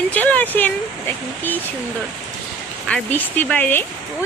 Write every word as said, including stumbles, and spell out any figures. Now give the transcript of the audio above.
চলে আসেন, দেখেন কি সুন্দর। আর বৃষ্টি বাইরে।